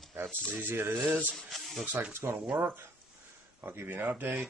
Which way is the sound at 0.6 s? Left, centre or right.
Right.